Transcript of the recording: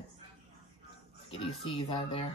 Get these seeds out of there.